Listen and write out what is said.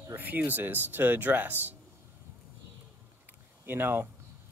Refuses to address. You know,